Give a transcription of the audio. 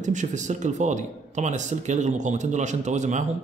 تمشي في السلك الفاضي. طبعا السلك يلغي المقاومتين دول عشان توازي معاهم.